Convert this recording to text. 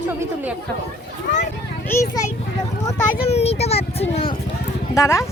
ছবি তুলি একটা। এই সাইডটা দেখো, তাই জন্য নিতে পারছি না। দাঁড়া।